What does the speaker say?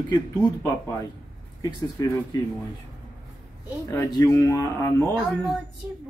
Que tudo, papai. O que que você escreveu aqui, meu anjo? É de 1 a 9, né?